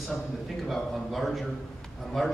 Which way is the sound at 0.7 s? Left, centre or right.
Centre.